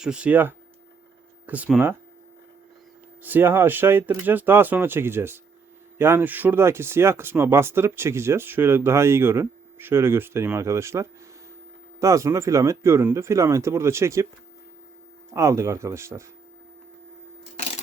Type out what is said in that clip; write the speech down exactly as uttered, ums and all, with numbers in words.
Şu siyah kısmına siyahı aşağı ittireceğiz. Daha sonra çekeceğiz. Yani şuradaki siyah kısma bastırıp çekeceğiz. Şöyle daha iyi görün. Şöyle göstereyim arkadaşlar. Daha sonra filament göründü. Filamenti burada çekip aldık arkadaşlar.